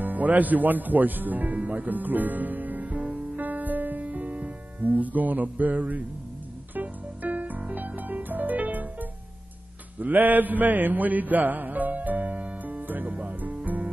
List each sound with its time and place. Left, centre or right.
0.0 s a man's voice: right
1.5 s speech: right
3.2 s music: right
4.0 s music: right
4.7 s speech: right
6.7 s music: right
7.7 s music: right
9.9 s mantra: right